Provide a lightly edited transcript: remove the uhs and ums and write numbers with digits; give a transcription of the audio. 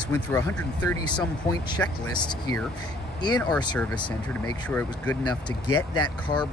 Went through a 130 some point checklist here in our service center to make sure it was good enough to get that car.